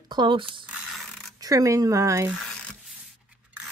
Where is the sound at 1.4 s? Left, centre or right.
Right.